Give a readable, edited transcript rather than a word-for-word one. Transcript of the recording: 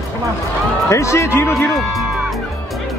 델씨 뒤로 뒤로.